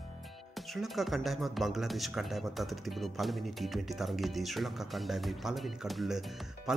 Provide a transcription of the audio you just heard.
ශ්‍රී ලංකා කණ්ඩායමත් බංග්ලාදේශ කණ්ඩායමත් අතර තිබුණු පළවෙනි T20 තරගයේදී ශ්‍රී ලංකා කණ්ඩායමේ පළවෙනි කඩුල්ල.